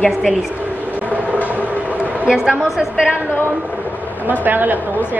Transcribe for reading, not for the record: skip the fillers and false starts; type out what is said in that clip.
Ya esté listo. Ya estamos esperando. Estamos esperando el autobús.